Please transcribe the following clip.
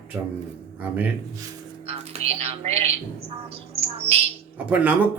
ஆமென். ஆமென், ஆமென். அப்ப நமக்கு.